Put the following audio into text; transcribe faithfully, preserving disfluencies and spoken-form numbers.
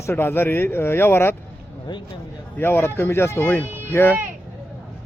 पासष्ट हजार आहे. अं, या वरात या वरात कमी जास्त होईल. हे.